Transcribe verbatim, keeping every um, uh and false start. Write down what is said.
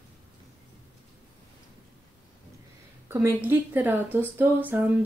Come glitterato sto usando.